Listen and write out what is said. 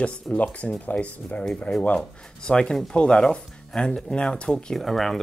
Just locks in place very, very well. So I can pull that off and now talk you around the